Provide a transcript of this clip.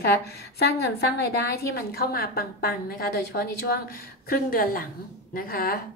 สร้างเงินสร้างรายได้ที่มันเข้ามาปังๆนะคะ โดยเฉพาะในช่วงครึ่งเดือนหลังนะคะ